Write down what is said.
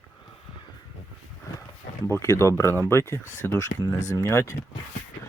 Боки добре набиті, сідушки не зім'яті.